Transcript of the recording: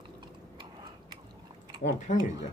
오늘 평일이지.